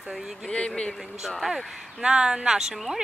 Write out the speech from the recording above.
Египет, вот это не считаю. На наше море.